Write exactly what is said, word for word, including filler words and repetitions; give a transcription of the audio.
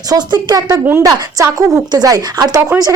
স্বস্তিককে একটা গুন্ডা চাকু ভুগতে যায়, আর তখনই সেখানে।